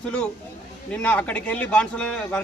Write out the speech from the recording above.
నిన్న అక్కడికి వెళ్ళి బాన్సుల.